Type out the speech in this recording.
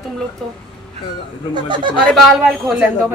तुम लोग तो। अरे बाल बाल खोल लेने दो।